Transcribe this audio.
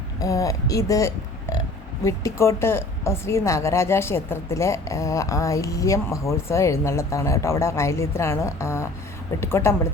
ഇത് വെട്ടിക്കോട്ട് ശ്രീ നാഗരാജ ക്ഷേത്രത്തിലെ ആയില്യം മഹോത്സവ എഴുന്നള്ളത്താണ് കേട്ടോ. അവിടെ ആയില്യത്തിനാണ് വെട്ടിക്കോട്ട് അമ്പലത്തിൽ.